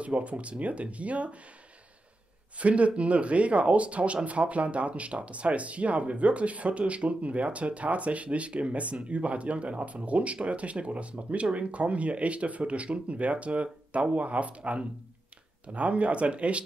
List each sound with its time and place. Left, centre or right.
0.0 s speech: right
2.6 s speech: right